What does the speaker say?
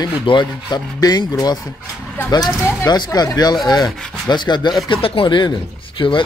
Bulldog, tá bem grossa. Das cadelas, é. Das cadelas, é porque tá com orelha. Se tiver,